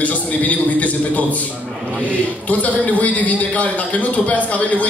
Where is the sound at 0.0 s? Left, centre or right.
Left.